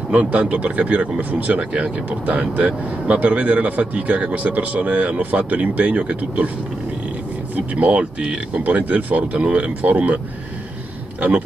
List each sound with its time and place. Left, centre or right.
0.1 s speech: right
7.7 s speech: right
8.0 s speech: right
8.6 s speech: right